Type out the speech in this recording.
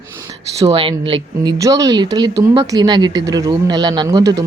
So and like ನಿಜವಾಗ್ಲೂ literally ತುಂಬ ಕ್ಲೀನಾಗಿ ಇಟ್ಟಿದ್ರು ರೂಮ್ನೆಲ್ಲ. ನನಗಂತೂ ತುಂಬ.